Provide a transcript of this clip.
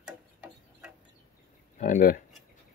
Kind of.